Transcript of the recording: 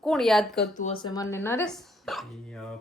કોણ યાદ કરતું હશે મને, નરેશ?